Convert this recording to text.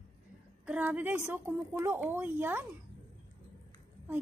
Grabe guys, oh, kumukulo. Oh, yan. Ay.